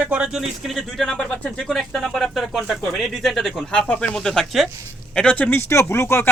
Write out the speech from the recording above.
করার জন্য স্ক্রিনে যে দুইটা নাম্বার পাচ্ছেন, যে কোনো একটা নাম্বার আপনারা কন্ট্যাক্ট করবেন। এই ডিজাইনটা দেখুন, হাফ হাফের মধ্যে থাকছে। এটা হচ্ছে মিষ্টি ও ব্লু।